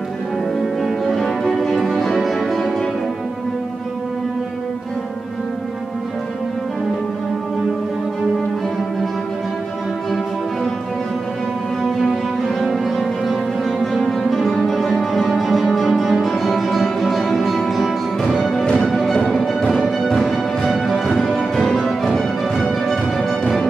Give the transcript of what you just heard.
(no speech)